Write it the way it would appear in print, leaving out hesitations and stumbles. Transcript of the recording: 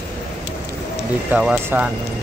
Di kawasan